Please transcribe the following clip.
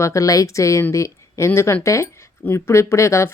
ఒక లైక్ చేయండి. ఎందుకంటే ఇప్పుడిప్పుడే కదా.